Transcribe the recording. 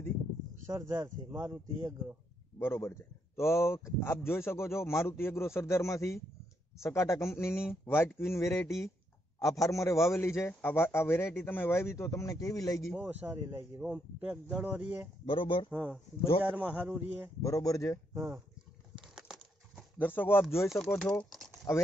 સરદારથી Maruti agro. બરોબર છે. તો આપ જોઈ શકો છો, મારુતિ એગ્રો સરદારમાંથી સકાટા કંપનીની white queen variety આ ફાર્મરે વાવેલી છે. આ વેરાયટી તમે વાવી તો તમને કેવી લાગી? બહુ સારી લાગી. ઓમ પેક દડો રીએ. બરોબર. હા, બજારમાં સારું રીએ. બરોબર છે. હા. દર્શકો, આપ જોઈ શકો છો આ.